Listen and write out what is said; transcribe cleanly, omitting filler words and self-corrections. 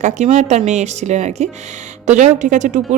কাকিমা আর তার মেয়ে এসেছিলেন আর কি। তো যাই হোক, ঠিক আছে, টুপুর।